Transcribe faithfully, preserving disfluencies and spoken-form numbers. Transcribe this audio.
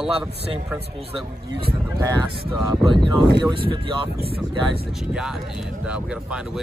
A lot of the same principles that we've used in the past, uh, but you know, you always fit the offense to the guys that you got, and uh, we got to find a way.